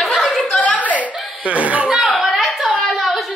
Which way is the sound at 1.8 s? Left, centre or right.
Centre.